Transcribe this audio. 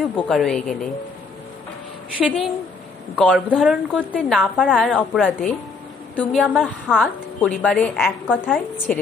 বোকা রয়ে গেলে। সেদিন গর্ভধারণ করতে না পারার অপরাধে তুমি আমার হাত পরিবারে এক কথায় ছেড়ে।